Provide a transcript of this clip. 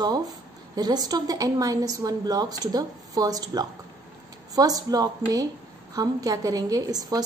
Of rest of the n minus 1 blocks to the first block. First block में हम क्या करेंगे, इस फर्स्ट